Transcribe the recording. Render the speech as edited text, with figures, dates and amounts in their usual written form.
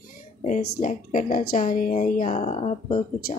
Select करना चाह रहे हैं या आप कुछ।